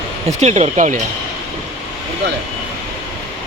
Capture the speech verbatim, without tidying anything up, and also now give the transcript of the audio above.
Escalator work ஆகலையா?